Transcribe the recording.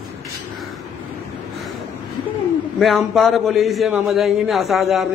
මේ අම්පාර පොලිසිය මම දැන් ඉන්නේ අසාධාරණ.